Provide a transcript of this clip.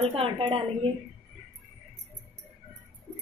का आटा डालेंगे।